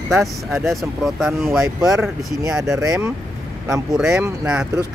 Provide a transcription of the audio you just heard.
Atas ada semprotan wiper, di sini ada rem, lampu rem. Nah, terus.